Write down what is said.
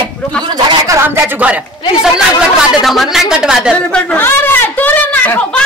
तू दुनू झगड़ा कर, हम जाइ छी घरे। ई सब नाक कटवा दे, हमर नाक कटवा दे। अरे तोरे ना।